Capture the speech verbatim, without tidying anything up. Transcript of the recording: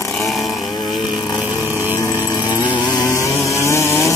(no speech)